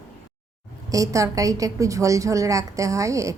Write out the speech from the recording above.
এই তরকারিটা একটু ঝোল ঝোল রাখতে হয়।